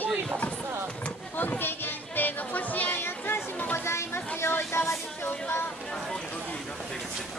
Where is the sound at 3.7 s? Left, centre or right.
Left.